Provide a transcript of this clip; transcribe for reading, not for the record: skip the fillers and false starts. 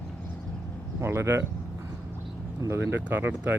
വളരെ അതിന്റെ കറെടുത്ത്.